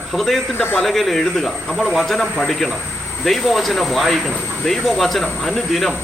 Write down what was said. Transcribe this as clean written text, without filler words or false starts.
ഹൃദയത്തിന്റെ പലകയിൽ എഴുതുക. നമ്മൾ വചനം പഠിക്കണം, ദൈവവചനം വായിക്കണം. ദൈവവചനം അനുദിനം.